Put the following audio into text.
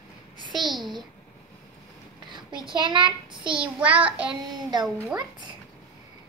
See. We cannot see well in the what?